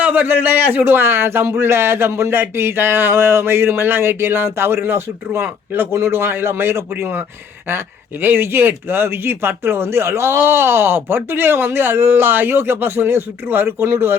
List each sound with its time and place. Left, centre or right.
0.0 s a man's voice: right